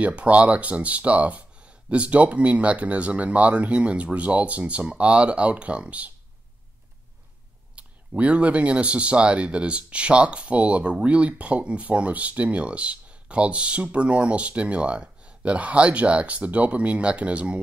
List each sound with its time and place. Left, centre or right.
0.0 s speech: right
7.7 s speech: right